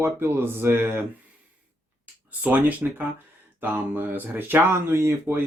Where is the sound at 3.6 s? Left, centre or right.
Right.